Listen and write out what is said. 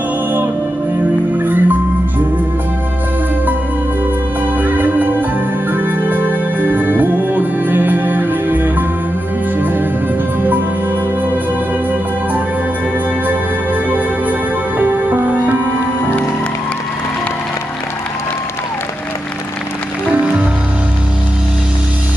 Ordinary angels. Ordinary angels.